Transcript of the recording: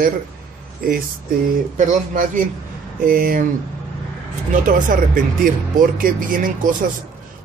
Perdón, más bien, no te vas a arrepentir porque vienen cosas.